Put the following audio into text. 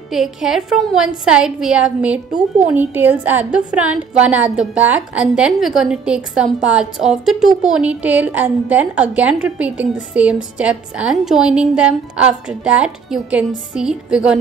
Take hair from one side, we have made two ponytails at the front, one at the back, and then we're going to take some parts of the two ponytail and then again repeating the same steps and joining them. After that, you can see we're going